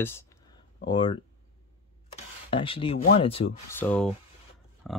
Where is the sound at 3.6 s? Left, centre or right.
Centre.